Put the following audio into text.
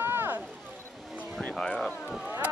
It's pretty high up.